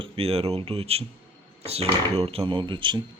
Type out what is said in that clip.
Bir yer olduğu için, sıcak bir ortam olduğu için.